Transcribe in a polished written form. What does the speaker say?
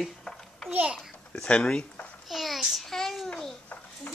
Yeah. It's Henry? Yeah, it's Henry.